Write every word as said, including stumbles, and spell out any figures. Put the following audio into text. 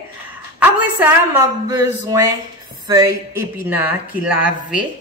Apre sa, m ap bezwen fèy epina ki lave.